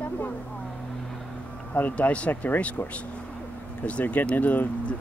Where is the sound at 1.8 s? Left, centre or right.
Left.